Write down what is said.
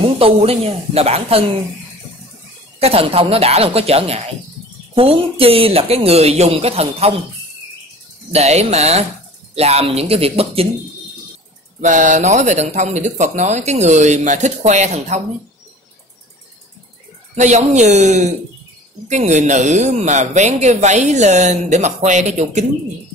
Muốn tu đó nha, là bản thân cái thần thông nó đã là một cái trở ngại, huống chi là cái người dùng cái thần thông để mà làm những cái việc bất chính. Và nói về thần thông thì Đức Phật nói cái người mà thích khoe thần thông ấy, nó giống như cái người nữ mà vén cái váy lên để mà khoe cái chỗ kín.